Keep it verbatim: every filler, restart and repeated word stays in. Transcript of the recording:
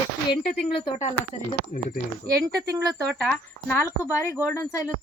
ಎಷ್ಟು ಎಂಟು ತಿಂಗಳು ತೋಟ ಅಲ್ವಾ ಸರ್ ಇದು? ಎಂಟು ತಿಂಗಳು. ಎಂಟು ತಿಂಗಳು ತೋಟ, ನಾಲ್ಕು ಬಾರಿ ಗೋಲ್ಡನ್ ಸಾಯಿಲ್.